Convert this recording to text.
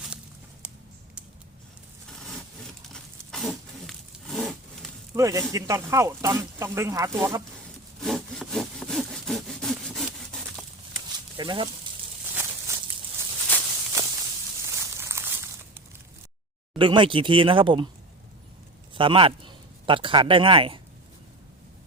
เลื่อยจะกินตอนเข้าตอนต้องดึงหาตัวครับ เห็นไหมครับ ดึงไม่กี่ทีนะครับผม สามารถตัดขาดได้ง่าย